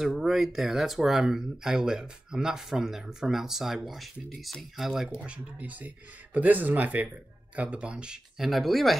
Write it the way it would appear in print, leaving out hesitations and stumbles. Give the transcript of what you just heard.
Right there. That's where I live. I'm not from there. I'm from outside Washington, D.C. I like Washington, D.C. But this is my favorite of the bunch. And I believe I